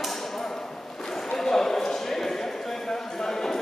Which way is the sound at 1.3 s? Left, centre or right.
Centre.